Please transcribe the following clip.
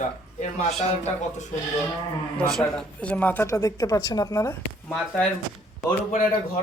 এর মাথাটা কত সুন্দর। দর্শক, এই যে মাথাটা দেখতে পাচ্ছেন আপনারা, মাথায় ওর উপরে একটা ঘর।